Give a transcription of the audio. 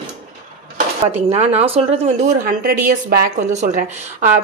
பார்த்தீங்கன்னா நான் சொல்கிறது வந்து ஒரு 100 இயர்ஸ் பேக் வந்து சொல்கிறேன்.